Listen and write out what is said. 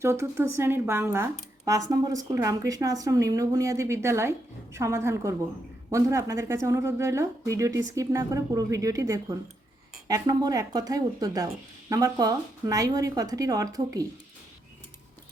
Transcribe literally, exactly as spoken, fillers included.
চতুর্থ শ্রেণীর বাংলা পাঁচ নম্বর স্কুল রামকৃষ্ণ আশ্রম নিম্ন বুনিয়াদী বিদ্যালয় সমাধান করব। বন্ধুরা, আপনাদের কাছে অনুরোধ রইল, ভিডিওটি স্কিপ না করে পুরো ভিডিওটি দেখুন। এক নম্বর, এক কথায় উত্তর দাও। নাম্বার ক, নাইওয়ারি কথাটির অর্থ কী?